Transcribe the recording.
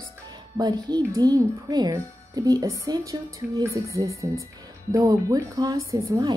But he deemed prayer to be essential to his existence, though it would cost his life.